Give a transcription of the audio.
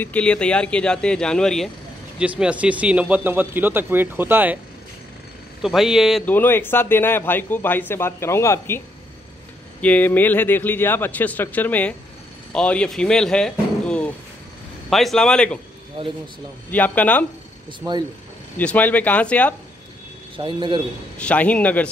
के लिए तैयार किए जाते हैं जानवर ये, जिसमें 80-80, 90-90 किलो तक वेट होता है। तो भाई ये दोनों एक साथ देना है भाई को, भाई से बात कराऊंगा आपकी। ये मेल है, देख लीजिए आप, अच्छे स्ट्रक्चर में है, और ये फीमेल है। तो भाई सलाम अलैकुम। वालेकुम अस्सलाम। जी आपका नाम? इस्माइल। जी इस्माइल भाई, कहाँ से आप? शाहीन नगर। शाहीन नगर।